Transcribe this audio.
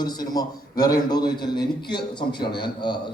ഒരു സിനിമ വേറെ ഉണ്ടോ എന്ന് ചോദിച്ചാൽ എനിക്ക് സംശയമാണ്. ഞാൻ